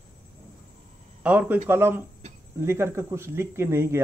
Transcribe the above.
और कोई कलम लेकर के कुछ लिख के नहीं गया।